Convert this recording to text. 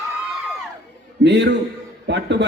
మీరు పట్టు.